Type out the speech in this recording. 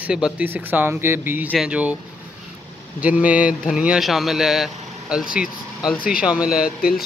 से 32 अक़साम के बीज हैं जो, जिनमें धनिया शामिल है, अलसी शामिल है, तिल।